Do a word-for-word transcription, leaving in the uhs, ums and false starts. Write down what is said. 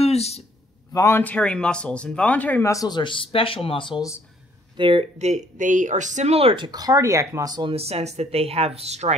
Use voluntary muscles, and voluntary muscles are special muscles. They're, they, they are similar to cardiac muscle in the sense that they have stripes.